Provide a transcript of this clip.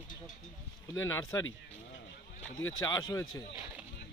ফুলের নার্সারি, ওদিকে চাষ হয়েছে।